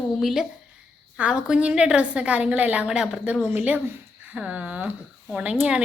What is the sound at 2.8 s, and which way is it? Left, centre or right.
Speech, centre.